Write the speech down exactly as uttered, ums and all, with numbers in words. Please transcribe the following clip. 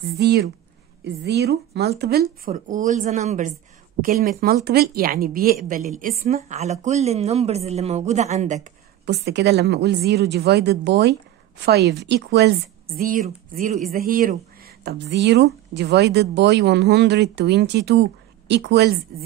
Zero. ال zero multiple for all the numbers، وكلمة multiple يعني بيقبل القسمة على كل ال numbers اللي موجودة عندك. بص كده، لما أقول zero divided by five equals zero، zero is a hero. طب zero divided by one hundred twenty-two equals.